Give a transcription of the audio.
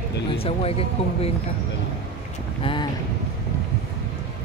Mình sẽ quay cái khuôn viên thôi.